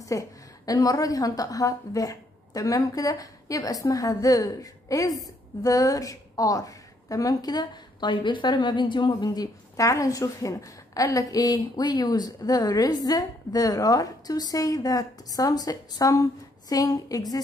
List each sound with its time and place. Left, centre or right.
0.0 s a woman's voice: left